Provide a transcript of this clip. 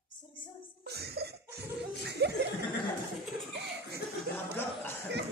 Sorry sorry.